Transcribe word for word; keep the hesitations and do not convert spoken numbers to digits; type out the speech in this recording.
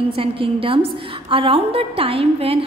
And kingdoms around the time when.